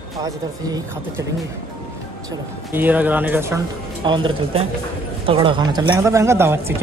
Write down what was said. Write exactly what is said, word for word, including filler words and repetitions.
आज इधर से यही खाते चलेंगे। चलो ये रहा ईरानी रेस्टोरेंट, अब अंदर चलते हैं, तगड़ा खाना चल रहा है। मतलब दावत सी।